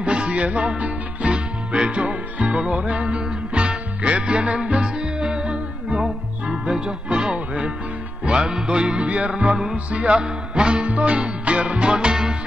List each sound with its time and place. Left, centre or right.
0.0 s music: right
4.8 s music: right
8.3 s music: right
10.2 s music: right
10.9 s music: right